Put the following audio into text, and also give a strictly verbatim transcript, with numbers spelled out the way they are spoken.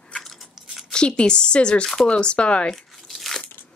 Keep these scissors close by.